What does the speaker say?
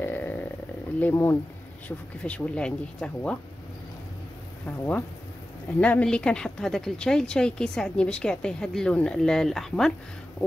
الليمون، شوفوا كيفاش ولا عندي حتى هو. ها هو هنا ملي كنحط هذاك الشاي كيساعدني باش كيعطيه هذا اللون الأحمر.